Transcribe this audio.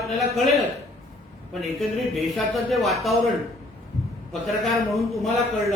आपल्याला कळेलच, पण एकंदरीत देशाचं जे वातावरण पत्रकार म्हणून तुम्हाला कळलं.